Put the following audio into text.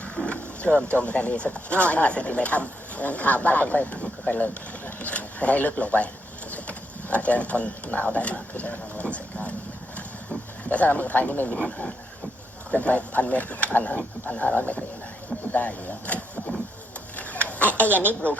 เริ่มจมแค่นี้สัก 5 เซนติเมตร ทำหลังคาบ้าน แล้วค่อยๆค่อยๆเลิกให้ลึกลงไป อาจจะทนหนาวได้มากขึ้นแต่ถ้าเมืองไทยนี่ไม่มีปัญหาขึ้นไป1,000 เมตร1,500 เมตรก็ยังได้ ได้อยู่แล้ว ไอ้อย่างนี้ปลูก